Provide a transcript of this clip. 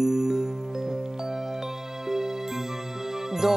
Do.